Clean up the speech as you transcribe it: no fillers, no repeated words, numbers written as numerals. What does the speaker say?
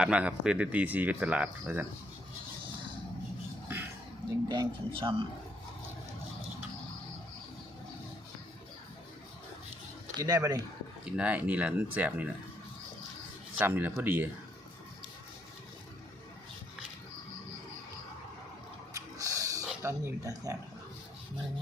ดมาครับตื่นแต่ตี 4 ไปตลาดว่าซั่น แดงๆ ฉ่ำๆ กินได้ปะนี่ กินได้ นี่แหละมันแซ่บนี่แหละ ซ้ำนี่แหละพอดี ตอนนี้มันจะแซ่บ